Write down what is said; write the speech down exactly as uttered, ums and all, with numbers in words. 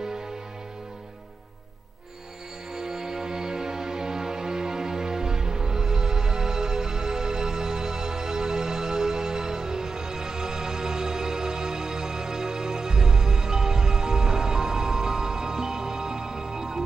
(no speech)